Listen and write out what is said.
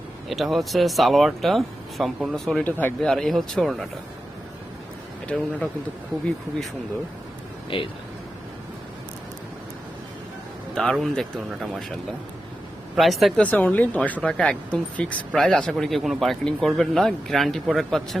এটা হচ্ছে সালোয়ারটা, সম্পূর্ণ সলিডে থাকবে। আর এ হচ্ছে ওড়নাটা, এটার ওড়নাটা কিন্তু খুবই খুবই সুন্দর। এই দারুণ দেখতে ওড়নাটা মাশাআল্লাহ। প্রাইস থাকতেছে অনলি 900 টাকা, একদম ফিক্সড প্রাইস। আশা করি কেউ কোনো বার্গেনিং করবেন না, গ্যারান্টি প্রোডাক্ট পাচ্ছেন।